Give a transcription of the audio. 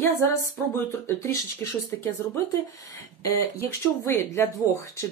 Я зараз спробую трішечки щось таке зробити. Якщо ви для двох чи